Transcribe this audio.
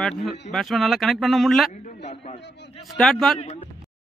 பேட்ஸ்மேனால connect பண்ண முடியல. Start ball.